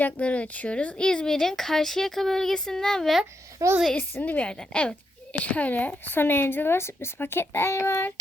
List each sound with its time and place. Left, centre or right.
0.0 s speech: centre
3.6 s a woman's voice: right
3.9 s a woman's voice: centre